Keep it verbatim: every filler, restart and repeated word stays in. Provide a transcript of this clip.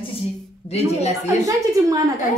Chichi, ndine jealous. Andachiti mwana.